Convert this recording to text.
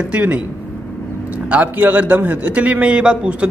लगती भी नहीं आपकी अगर दम है। चलिए मैं ये बात पूछता हूँ।